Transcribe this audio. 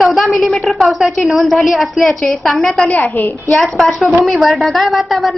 14 millimetre पावसाची नोंद झाली असल्याचे सांगण्यात आले आहे. याच पार्श्वभूमीवर ढगाळ वातावरण.